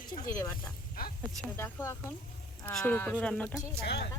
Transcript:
জিরে বাটা। আচ্ছা, তো দেখো এখন শুরু করো রান্নাটা। করছি রান্নাটা।